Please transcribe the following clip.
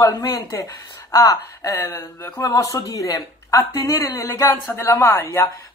Ugualmente a, come posso dire, a tenere l'eleganza della maglia.